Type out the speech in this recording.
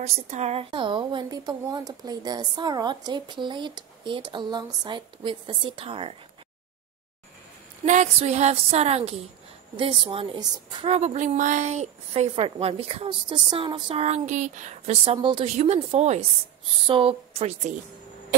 Sitar. So when people want to play the sarod, they played it alongside with the sitar. Next we have sarangi. This one is probably my favorite one because the sound of sarangi resembles the human voice. So pretty.